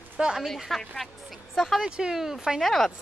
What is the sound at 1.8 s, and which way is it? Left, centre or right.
Speech, centre.